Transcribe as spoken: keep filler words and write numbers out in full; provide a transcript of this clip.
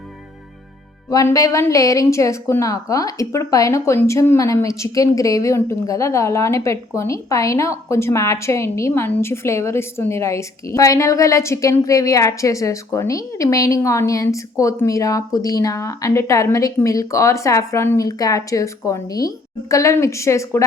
One by one layering చేసుకున్నాక ఇప్పుడు పైన కొంచెం మనం చికెన్ గ్రేవీ ఉంటుంది కదా, అది అలానే పెట్టుకొని పైన కొంచెం యాడ్ చేయండి, మంచి ఫ్లేవర్ ఇస్తుంది రైస్కి. ఫైనల్గా ఇలా chicken gravy add చేసేసుకొని రిమైనింగ్ ఆనియన్స్, కొత్తిమీర, పుదీనా and turmeric milk or saffron milk add చేసుకోండి. Food colour mix చేసి కూడా.